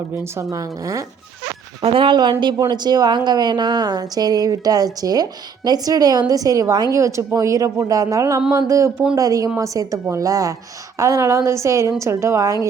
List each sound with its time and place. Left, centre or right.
0.3 s a woman's voice: right
2.0 s speech: right
2.6 s a woman's voice: right
6.9 s a woman's voice: right